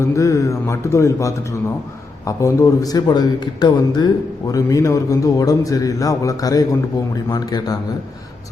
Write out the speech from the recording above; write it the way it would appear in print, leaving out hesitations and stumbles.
வந்து மட்டு தொழில் பார்த்துட்டு இருந்தோம். அப்போ வந்து ஒரு விசைப்படகு கிட்ட வந்து ஒரு மீனவருக்கு வந்து உடம்பு சரியில்லை, அவங்கள கரையை கொண்டு போக முடியுமான்னு கேட்டாங்க.